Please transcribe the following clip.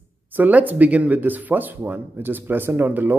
So let's begin with this first one, which is present on the lower